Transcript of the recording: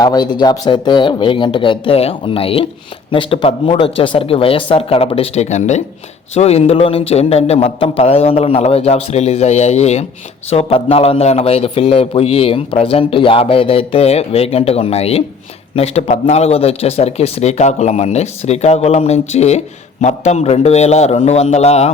55 jobs అయితే వేకెంట్గా అయితే ఉన్నాయి. నెక్స్ట్ 13 వచ్చేసరికి వైఎస్ఆర్ కడప డిస్టిక్ అండి. సో ఇందులో నుంచి ఏంటంటే మొత్తం 1540 జాబ్స్ రిలీజ్ అయ్యాయి. సో 1485 ఫిల్ అయిపోయి ప్రజెంట్ 55 అయితే వేకెంట్గా ఉన్నాయి. నెక్స్ట్ 14వది వచ్చేసరికి శ్రీకాకుళం అండి. శ్రీకాకుళం నుంచి మొత్తం 2200.